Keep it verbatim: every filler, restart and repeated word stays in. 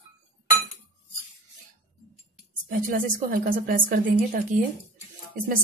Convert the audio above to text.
Spatula से इसको हल्का सा प्रेस कर देंगे ताकि ये इसमें।